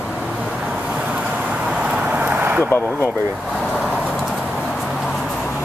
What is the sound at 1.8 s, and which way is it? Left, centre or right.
Vehicle, right.